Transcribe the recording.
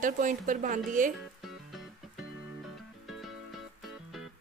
Point पर बांधिए।